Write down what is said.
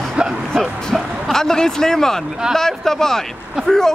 Andres Lehmann, live dabei. Für